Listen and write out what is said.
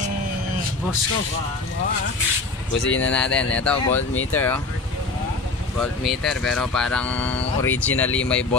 Boss ko. Busina natin. Ito, voltmeter, oh. Voltmeter, pero parang originally may